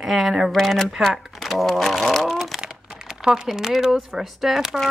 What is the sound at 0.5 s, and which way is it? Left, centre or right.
Speech, centre.